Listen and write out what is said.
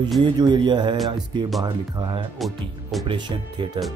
ये जो एरिया है इसके बाहर लिखा है OT, operation theatre.